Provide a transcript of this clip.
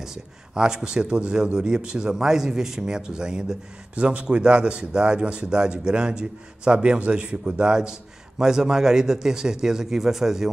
Acho que o setor da zeladoria precisa mais investimentos ainda, precisamos cuidar da cidade, uma cidade grande, sabemos das dificuldades, mas a Margarida tem certeza que vai fazer.